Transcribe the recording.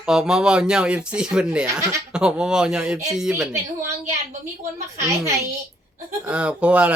ออกมาเว้าเหย้า FC เพิ่นเนี่ยออกมาเว้าเหย้า FC บัดนี้ เป็นห่วงยานบ่มีคนมาขายให้ เพราะว่า